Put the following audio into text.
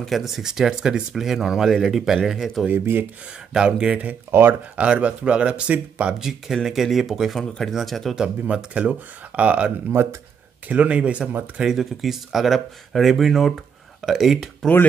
के अंदर 60 हर्ट्ज का डिस्प्ले है, normal LED panel है, तो ये भी एक डाउनग्रेड है। और अगर बात करूँ, अगर आप सिर्फ PUBG खेलने के लिए पोको फ़ोन को खरीदना चाहते हो तब भी मत खेलो, मत खेलो नहीं भाई साहब, मत खरीदो, क्योंकि अगर आप Redmi Note 8 Pro।